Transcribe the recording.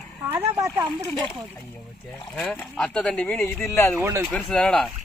அதான் பார்த்து அம்புடும் போகுது. ஐயோ மச்சே. அத்தை தண்டி மீன் இது இல்ல, அது ஓடுனது பெருசு தானடா.